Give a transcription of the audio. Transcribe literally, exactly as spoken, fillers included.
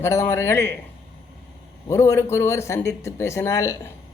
பிரதமர்கள் ஒருவருக்கொருவர் சந்தித்து பேசினால்.